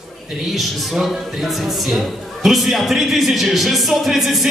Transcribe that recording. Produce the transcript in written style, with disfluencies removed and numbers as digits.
3637. Друзья, 3637.